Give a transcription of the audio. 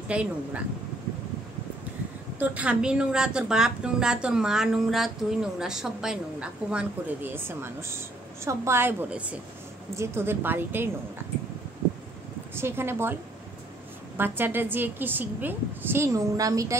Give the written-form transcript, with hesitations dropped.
নোংরা, তোর ঠাম্মি নোংরা, তোর বাপ নোংরা, তোর মা নোংরা, তুই নোংরা, সবাই নোংরা। প্রমাণ করে দিয়েছে মানুষ, সবাই বলেছে যে তোদের বাড়িটাই নোংরা। সেখানে বল বাচ্চাটা যে কি শিখবে? সেই নোংরামিটাই।